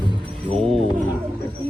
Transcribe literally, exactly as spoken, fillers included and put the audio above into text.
오.